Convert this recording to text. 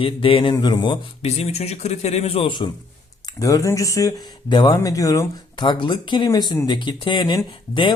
D'nin durumu bizim üçüncü kriterimiz olsun. Dördüncüsü, devam ediyorum. Taglık kelimesindeki T'nin D.